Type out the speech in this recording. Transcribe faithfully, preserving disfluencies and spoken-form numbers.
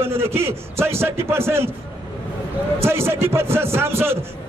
भनेदेखि छैसठी पर्सेन्ट छैसठी प्रतिशत सांसद।